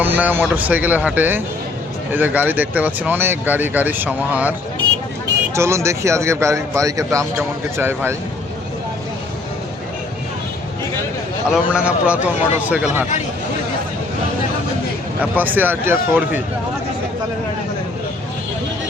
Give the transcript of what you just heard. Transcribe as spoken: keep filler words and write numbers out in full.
Alamdanga motor সাইকেলের হাটে এই যে গাড়ি দেখতে পাচ্ছেন, অনেক গাড়ি, গাড়ির সমাহার। চলুন দেখি আজকে গাড়ি বাইকের দাম কেমন কি চাই ভাই। আলমডাঙ্গা পুরাতন মোটর সাইকেল হাট, Apache R T R four V.